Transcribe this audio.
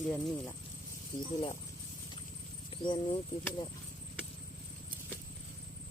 เดือนนี้ล่ะ ปีที่แล้ว เดือนนี้ปีที่แล้ว